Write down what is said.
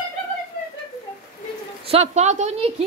Só falta o Niquinho.